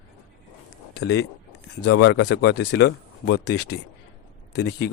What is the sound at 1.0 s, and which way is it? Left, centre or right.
Speech, left.